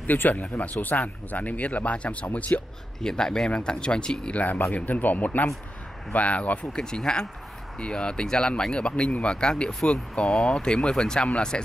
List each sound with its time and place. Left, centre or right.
0.0 s speech: left
3.0 s speech: centre
4.4 s speech: left
6.7 s speech: centre